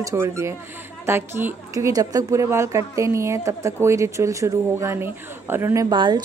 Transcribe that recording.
छोड़ दिए, ताकि क्योंकि जब तक पूरे बाल कटते नहीं हैं तब तक कोई रिचुअल शुरू होगा नहीं, और उन्होंने बाल।